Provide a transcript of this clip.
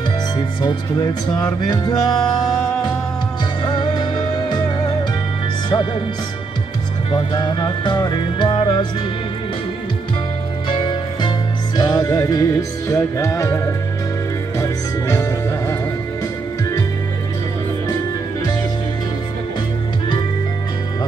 სიცოცხლეც არ მინდა, სად არის ქვადან ახალი ვარაზი, სად არის ჭაგარა გაწმენდა.